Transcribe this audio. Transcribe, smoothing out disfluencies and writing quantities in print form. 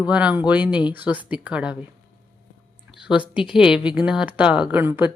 किंवा रांगोळीने स्वस्तिक काढावे. स्वस्तिक हे विघ्नहर्ता गणपती.